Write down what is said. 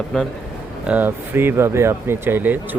আপনার ফ্রিভাবে আপনি চাইলে।